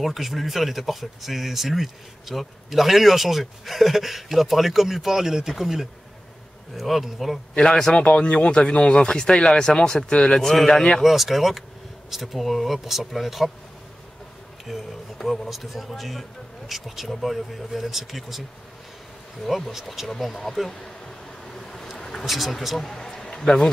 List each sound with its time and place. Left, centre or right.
0.0 s speech: centre
7.5 s a man's voice: centre
8.0 s a man's voice: left; by 11.0 s centre
11.0 s speech: centre
14.7 s speech: centre
19.4 s speech: centre
20.5 s a sound: centre
22.2 s speech: centre
22.8 s a sound: centre